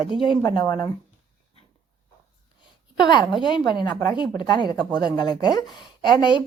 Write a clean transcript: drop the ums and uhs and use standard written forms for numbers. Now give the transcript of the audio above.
வச்சு ஜாயின் பண்ண வேணும். இப்போ வேறங்க ஜாயின் பண்ணின பிறகு இப்படித்தான் இருக்க போகுது எங்களுக்கு. என்ன.